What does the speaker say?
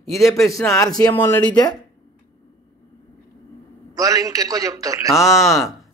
ఇదే ప్రశ్న ఆర్సీఎం వాళ్ళని అడిగితే వాళ్ళు ఇంకెక్కువ చెప్తారు.